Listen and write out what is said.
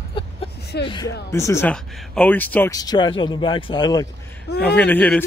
So dumb. This is how always talks trash on the backside. Look, I'm gonna hear this.